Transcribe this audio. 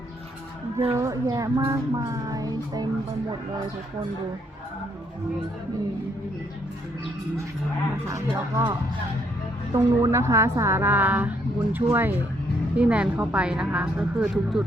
เยอะแยะมากมายเต็มไปหมดเลยทุกคนดู นี่ นะคะแล้วก็ ตรงนู้นนะคะศาลาบุญช่วยที่แนนเข้าไปนะคะ ก็คือทุกจุด